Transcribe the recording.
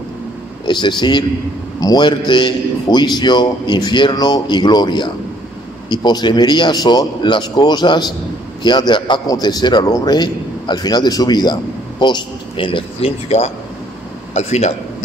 Es decir, muerte, juicio, infierno y gloria. Y postrimería son las cosas que han de acontecer al hombre al final de su vida. Post en la significa al final.